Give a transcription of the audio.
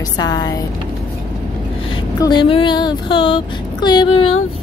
Side. Glimmer of hope, glimmer of